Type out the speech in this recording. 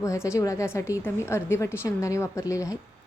पोह्याचा चिवडा, त्यासाठी इथं मी अर्धी वाटी शेंगदाणे वापरलेले आहेत.